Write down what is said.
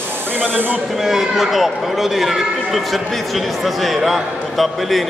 Prima delle ultime due coppe volevo dire che tutto il servizio di stasera, con tabellini,